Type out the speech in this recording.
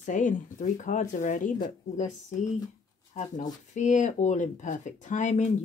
Saying three cards already, but let's see. Have no fear, all in perfect timing.